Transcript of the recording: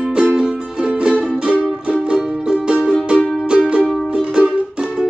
(no speech)